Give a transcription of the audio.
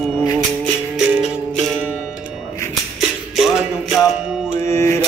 Mande um capoeira.